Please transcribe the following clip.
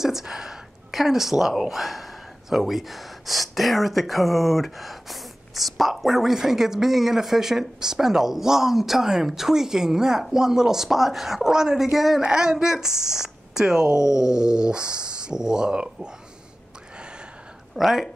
It's kind of slow. So we stare at the code, spot where we think it's being inefficient, spend a long time tweaking that one little spot, run it again, and it's still slow. Right?